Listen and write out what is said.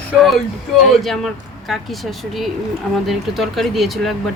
এই যে আমার কাকি শাশুড়ি আমাদের একটু তরকারি দিয়েছিল একবার।